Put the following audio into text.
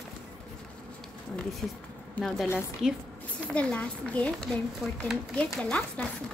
Oh, this is now the last gift. This is the last gift, the important gift, the last, last.